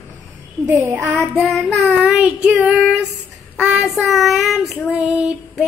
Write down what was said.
The other night, just as I am sleeping.